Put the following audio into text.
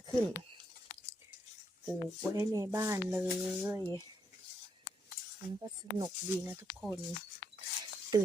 ขึ้น ปลูกไว้ในบ้านเลย มันก็สนุกดีนะทุกคน